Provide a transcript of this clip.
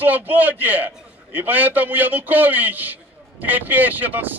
Свободе! И поэтому Янукович трепещет от